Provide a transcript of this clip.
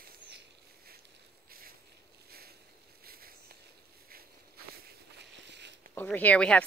Over here we have